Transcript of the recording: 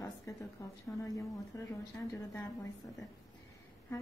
کاسکت و کاپشن و یه موتور روشن جلو در وایساده.